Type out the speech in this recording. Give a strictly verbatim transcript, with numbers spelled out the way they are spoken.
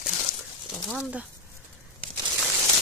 Так, лаванда.